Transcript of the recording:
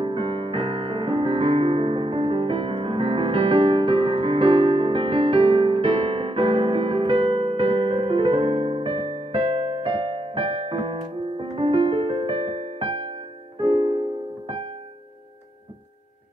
(no speech)